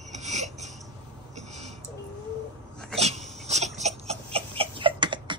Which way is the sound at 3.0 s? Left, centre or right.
Centre.